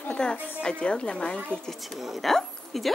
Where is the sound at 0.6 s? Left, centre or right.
Centre.